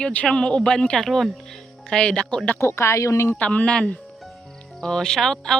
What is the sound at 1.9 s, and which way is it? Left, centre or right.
Speech, centre.